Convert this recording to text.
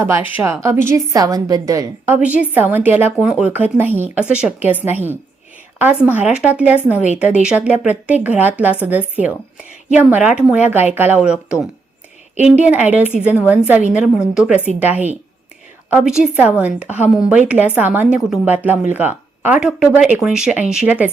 बादशाह अभिजित सावंतबद्दल. अभिजित सावंत याला कोण ओळखत नाही असं शक्यच नाही. आज महाराष्ट्रातल्याच नव्हे तर देशातल्या प्रत्येक घरातला सदस्य या मराठमोळ्या गायकाला ओळखतो. Indian idol season 1चा winner म्हणून तो प्रसिद्ध आहे. अभिजित सावंत हा मुंबईतल्या सामान्य कुटुंबातला मुलगा. 8 ऑक्टोबर 1980ला त्याचे.